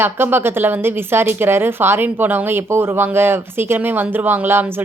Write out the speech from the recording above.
அக்கம் பக்கத்தில் வந்து விசாரிக்கிறாரு, ஃபாரின் போனவங்க எப்போ வருவாங்க, சீக்கிரமே வந்துருவாங்களா அப்படின்னு சொல்லிட்டு.